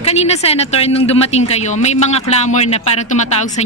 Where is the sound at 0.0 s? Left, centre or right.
Centre.